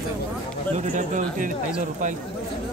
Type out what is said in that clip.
171 500 రూపాయలు.